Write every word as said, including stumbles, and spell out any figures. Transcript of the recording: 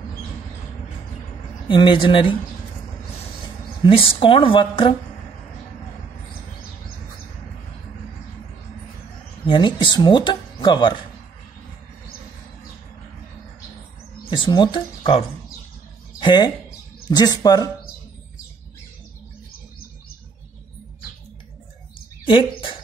Imaginary निष्कोण वक्र यानी smooth cover, smooth curve है जिस पर एक।